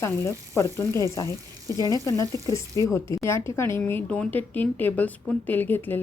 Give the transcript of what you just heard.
चांगलं परतून घ्यायचं आहे की जेणेकरून ते क्रिस्पी होतील. या ठिकाणी मी 2 ते 3 टेबलस्पून तेल घेतलेलं.